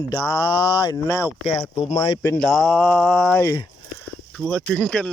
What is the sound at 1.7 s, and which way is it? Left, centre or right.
Speech, left.